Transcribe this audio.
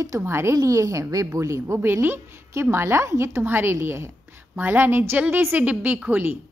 तुम्हारे लिए है, वे बोली। वो बोली कि माला, ये तुम्हारे लिए है। माला ने जल्दी से डिब्बी खोली।